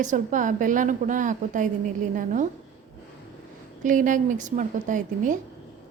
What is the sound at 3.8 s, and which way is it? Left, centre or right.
A woman's voice, right.